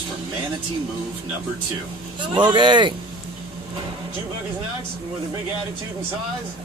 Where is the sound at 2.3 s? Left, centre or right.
Centre.